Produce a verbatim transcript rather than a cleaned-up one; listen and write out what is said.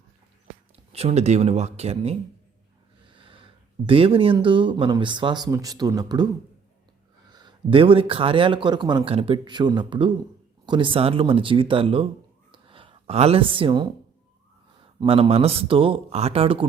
చూడండి దేవుని వాక్యాన్ని. దేవుని యందు మనం విశ్వాసం ఉంచుతూ ఉన్నప్పుడు, దేవుని కార్యాల కొరకు మనం కనిపెట్టుచూ ఉన్నప్పుడు, కొన్నిసార్లు మన జీవితాల్లో ఆలస్యం మన మనసుతో ఆటాడుకుంటూ.